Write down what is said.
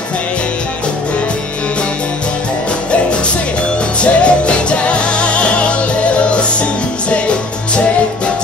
Pain away. Hey, sing it. Take me down, little Susie. Take me.